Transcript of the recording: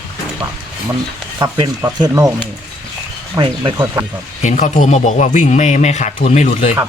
ครับมันถ้าเป็นประเทศนอกนี่ ไม่ค่อยไปครับ เห็นเขาโทรมาบอกว่าวิ่งไม่ขาดทุนไม่หลุดเลย ครับ